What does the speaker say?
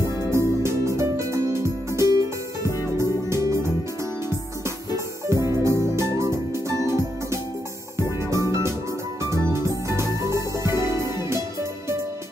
(no speech)